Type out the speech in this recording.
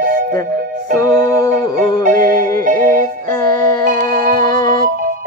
The soul is.